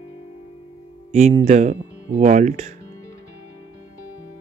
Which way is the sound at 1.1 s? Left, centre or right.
Right.